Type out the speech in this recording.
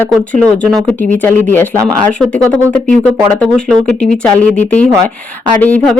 করছিল, ওর জন্য ওকে টিভি চালিয়ে দিয়ে আসলাম। আর সত্যি কথা বলতে পিহুকে পড়াতে বসলে ওকে টিভি চালিয়ে দিতেই হয়। আর এইভাবে।